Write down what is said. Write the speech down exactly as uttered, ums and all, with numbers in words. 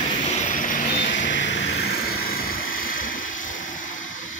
(no speech)